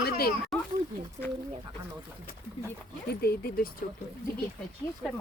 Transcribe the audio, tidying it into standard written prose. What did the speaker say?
Іди. Іди, іди до Стьопи. Дивіться, чистимо.